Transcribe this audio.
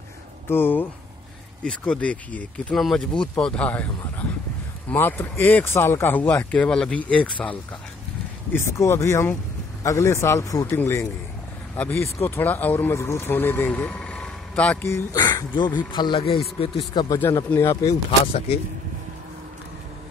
तो इसको देखिए कितना मजबूत पौधा है हमारा। मात्र 1 साल का हुआ है, केवल अभी 1 साल का। इसको अभी हम अगले साल फ्रूटिंग लेंगे। अभी इसको थोड़ा और मजबूत होने देंगे ताकि जो भी फल लगे इस पे तो इसका वजन अपने आप ही उठा सके।